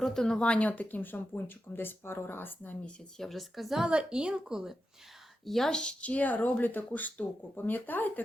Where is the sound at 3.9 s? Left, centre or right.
Centre.